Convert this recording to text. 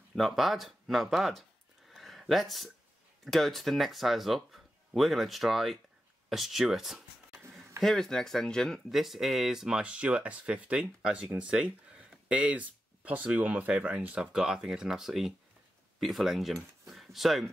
Not bad, not bad. Let's go to the next size up. We're going to try a Stuart. Here is the next engine. This is my Stuart S50, as you can see. It is possibly one of my favourite engines I've got. I think it's an absolutely beautiful engine. So,